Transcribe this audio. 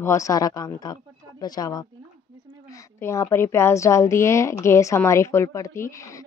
बहुत सारा काम था बचा हुआ। तो यहाँ पर ये प्याज डाल दिए, गैस हमारी फुल पर थी।